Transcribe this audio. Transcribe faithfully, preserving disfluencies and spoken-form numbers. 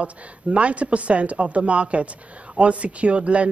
ninety percent of the market. Unsecured lending.